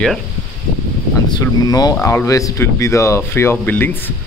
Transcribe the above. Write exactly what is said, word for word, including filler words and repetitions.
Here, and this will know always it will be the free of buildings.